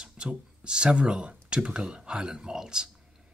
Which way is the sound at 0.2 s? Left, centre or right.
Right.